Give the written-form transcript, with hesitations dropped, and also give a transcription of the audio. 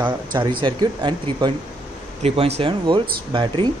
charging circuit and 3.7 volts battery.